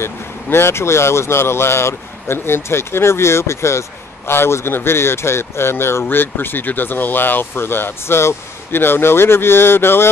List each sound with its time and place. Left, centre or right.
0.0 s speech: left
4.3 s speech: left